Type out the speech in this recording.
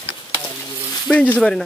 Benji sebarina.